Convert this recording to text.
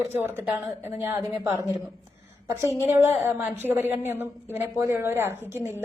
കുറിച്ച് ഓർത്തിട്ടാണ് എന്ന് ഞാൻ ആദ്യമേ പറഞ്ഞിരുന്നു. പക്ഷെ ഇങ്ങനെയുള്ള മാനുഷിക പരിഗണനയൊന്നും ഇവനെ പോലെയുള്ളവരെ അർഹിക്കുന്നില്ല.